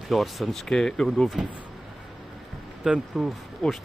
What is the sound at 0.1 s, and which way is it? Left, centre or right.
Speech, centre.